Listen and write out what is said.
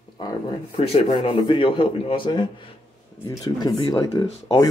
All right, Brandon. Appreciate Brandon on the video help, you know what I'm saying? YouTube can be like this. All you.